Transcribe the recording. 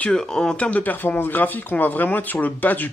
En termes de performance graphique, on va vraiment être sur le bas du